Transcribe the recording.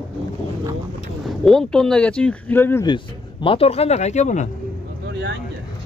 10 tonnagacha yuk yuklab yurdingiz. Motor qanaqa aka buni? Motor yangi.